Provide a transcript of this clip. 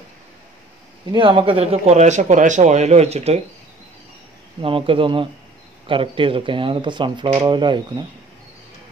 ഇനി നമുക്കിതിലേക്ക് കുറേശ്ശെ കുറേശ്ശെ ഓയിൽ ഒഴിച്ചിട്ട് നമുക്കിതൊന്ന് കറക്റ്റ് ചെയ്തെടുക്കാം. ഞാനിപ്പോൾ സൺഫ്ലവർ ഓയിലാണ് ഒഴിക്കുന്നത്.